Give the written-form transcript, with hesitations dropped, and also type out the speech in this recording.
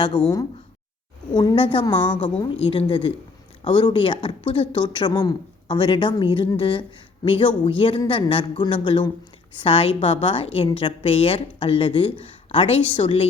உன்னதமாகவும் இருந்தது. அவருடைய அற்புத தோற்றமும் அவரிடம் இருந்த மிக உயர்ந்த நற்குணங்களும் சாய்பாபா என்ற பெயர் அல்லது அடை சொல்லை.